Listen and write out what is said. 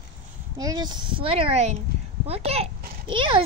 They're just slithering. Look at ew.